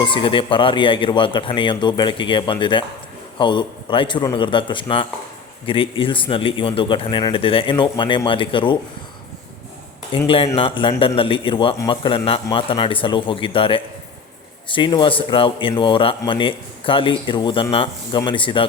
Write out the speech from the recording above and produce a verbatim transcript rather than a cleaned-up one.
ಸಿಗದೆ ಪರಾರಿಯಾಗಿರುವ ಘಟನೆಯೊಂದು ಬೆಳಕಿಗೆ ಬಂದಿದೆ. ಹೌದು, ರಾಯಚೂರು ನಗರದ ಕೃಷ್ಣಗಿರಿ ಹಿಲ್ಸ್ನಲ್ಲಿ ಈ ಒಂದು ಘಟನೆ ನಡೆದಿದೆ. ಇನ್ನು ಮನೆ ಮಾಲೀಕರು ಇಂಗ್ಲೆಂಡ್ನ ಲಂಡನ್ನಲ್ಲಿ ಇರುವ ಮಕ್ಕಳನ್ನು ಮಾತನಾಡಿಸಲು ಹೋಗಿದ್ದಾರೆ. ಶ್ರೀನಿವಾಸ್ ರಾವ್ ಎನ್ನುವವರ ಮನೆ ಖಾಲಿ ಇರುವುದನ್ನು ಗಮನಿಸಿದ.